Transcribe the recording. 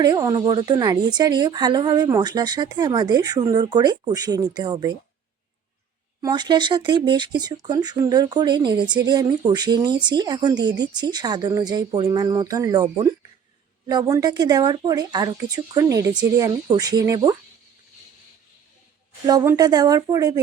অনবরত নাড়িয়ে চাড়িয়ে ভালোভাবে মশলার সাথে আমাদের সুন্দর করে কষিয়ে নিতে হবে। মশলার সাথে বেশ কিছুক্ষণ সুন্দর করে নেড়েচেড়ে আমি কষিয়ে নিয়েছি। এখন দিয়ে দিচ্ছি স্বাদ অনুযায়ী পরিমাণ মতন লবণ। লবণটাকে দেওয়ার পরে আরও কিছুক্ষণ নেড়েচেড়ে আমি কষিয়ে নেব। লবণটা দেওয়ার পরে।